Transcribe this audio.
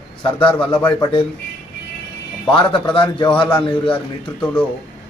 సర్దార్ వల్లభాయ్ పటేల్, భారత ప్రధాని జవహర్లాల్ నెహ్రూ గారి నేతృత్వంలో.